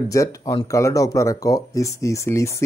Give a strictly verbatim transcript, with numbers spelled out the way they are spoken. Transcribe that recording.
Jet on color Doppler echo is easily seen.